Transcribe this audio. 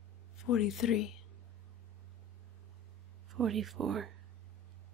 43, 44.